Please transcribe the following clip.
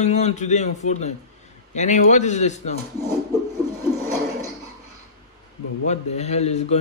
On today on Fortnite? Yani what is this now? But what the hell is going